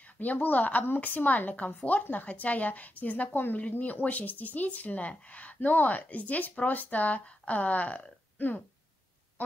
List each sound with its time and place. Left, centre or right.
0.0 s speech: left